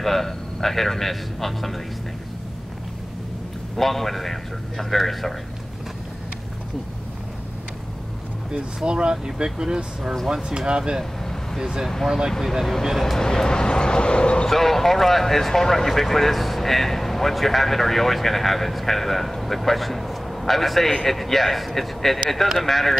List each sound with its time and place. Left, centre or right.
0.0 s a man's voice: centre
3.7 s a man's voice: centre
8.8 s speech: right
12.3 s speech: centre
13.2 s speech: left
14.5 s speech: centre